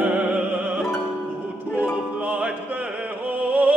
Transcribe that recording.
To flight the